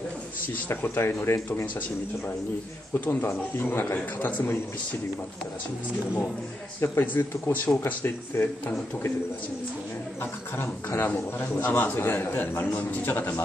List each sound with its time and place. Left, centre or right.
0.7 s a man's voice: left
2.9 s a man's voice: left
6.8 s a man's voice: left
11.1 s a man's voice: left